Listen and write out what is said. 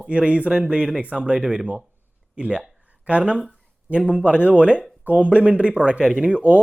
ഈ razor and ബ്ലേഡിന് എക്സാമ്പിളായിട്ട് വരുമോ? ഇല്ല. കാരണം ഞാൻ മുമ്പ് പറഞ്ഞതുപോലെ കോംപ്ലിമെന്ററി പ്രോഡക്റ്റ് ആയിരിക്കും. ഇനി O